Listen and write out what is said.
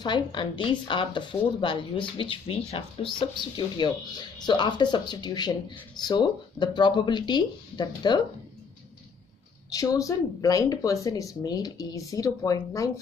And these are the four values which we have to substitute here. So after substitution, so the probability that the chosen blind person is male is 0.95.